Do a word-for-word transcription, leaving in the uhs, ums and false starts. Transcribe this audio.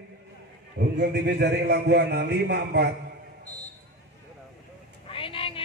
Unggul tipis dari Elang Buana lima empat.